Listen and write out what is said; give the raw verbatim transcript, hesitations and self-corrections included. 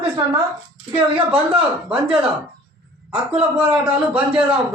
కృష్ణ అన్న, ఇక ఇక బంద్ బంద్ చేద్దాం, హక్కుల పోరాటాలు బంద్ చేద్దాం.